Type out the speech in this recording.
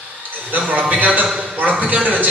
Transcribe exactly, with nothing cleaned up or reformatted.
എന്താ മുളപ്പിക്കാണ്ട് മുളപ്പിക്കാണ്ട് വെച്ച്.